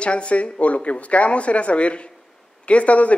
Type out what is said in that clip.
Chance, o lo que buscábamos era saber qué estados de